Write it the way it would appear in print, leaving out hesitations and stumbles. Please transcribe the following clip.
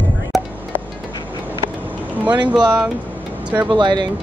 Morning vlog, terrible lighting.